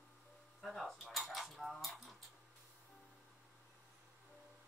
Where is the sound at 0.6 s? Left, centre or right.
Centre.